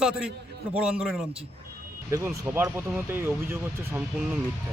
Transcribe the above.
তাড়াতাড়ি আমরা বড় আন্দোলনে নামছি। দেখুন, সবার প্রথমত এই অভিযোগ হচ্ছে সম্পূর্ণ মিথ্যা।